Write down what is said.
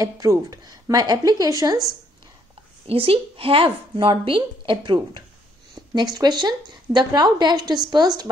Approved. My applications, you see, have not been approved. Next question. The crowd dash dispersed.